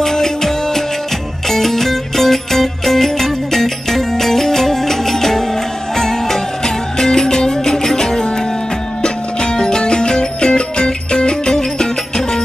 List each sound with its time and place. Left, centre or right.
0.0 s music: centre